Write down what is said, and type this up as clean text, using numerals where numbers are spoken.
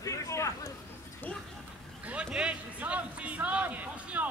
Sám.